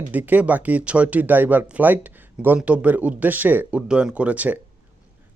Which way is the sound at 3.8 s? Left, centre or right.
Centre.